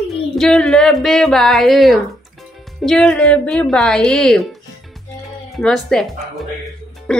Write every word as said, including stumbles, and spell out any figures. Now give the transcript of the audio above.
Jalebi by, jalebi by, मस्त आहे.